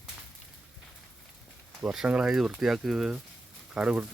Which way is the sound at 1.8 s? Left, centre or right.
Centre.